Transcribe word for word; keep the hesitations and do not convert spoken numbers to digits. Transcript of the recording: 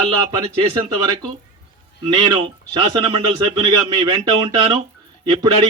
ఆ పని చేసేంత వరకు నేను శాసన మండలి సభ్యునిగా మీ వెంట ఉంటాను. ఎప్పుడు అడిగి.